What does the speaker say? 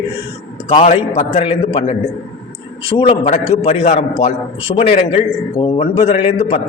காலை 10:30லேருந்து 12. சூலம் வடக்கு, பரிகாரம் பால். சுப நேரங்கள் 9:30லேருந்து 10.